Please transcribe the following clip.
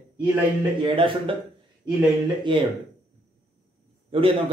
ഈ ലൈനിൽ A dash ഉണ്ട്, ഈ ലൈനിൽ എ ഉണ്ട്. എവിടെയാണ്? നമുക്ക്.